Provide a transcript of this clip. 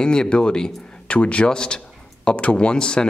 The ability to adjust up to 1 centimeter.